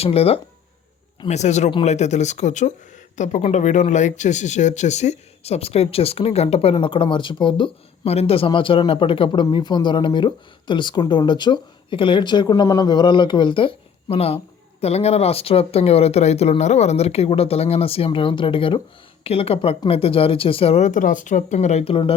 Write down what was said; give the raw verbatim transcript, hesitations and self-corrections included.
లేదా మెసేజ్ రూపంలో అయితే తెలుసుకోవచ్చు. తప్పకుండా వీడియోను లైక్ చేసి, షేర్ చేసి, సబ్స్క్రైబ్ చేసుకుని గంట పైన నొక్కడం మర్చిపోవద్దు. మరింత సమాచారాన్ని ఎప్పటికప్పుడు మీ ఫోన్ ద్వారానే మీరు తెలుసుకుంటూ ఉండొచ్చు. ఇక లేట్ చేయకుండా మనం వివరాల్లోకి వెళ్తే, మన తెలంగాణ రాష్ట్ర వ్యాప్తంగా ఎవరైతే రైతులు ఉన్నారో వారందరికీ కూడా తెలంగాణ సీఎం రేవంత్ రెడ్డి గారు కీలక ప్రకటన అయితే జారీ చేశారు. ఎవరైతే రాష్ట్ర వ్యాప్తంగా రైతులు ఉన్నారో.